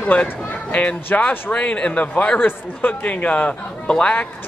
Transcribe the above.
And Josh Rain in the virus-looking black